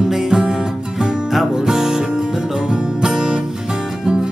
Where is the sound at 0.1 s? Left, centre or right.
Centre.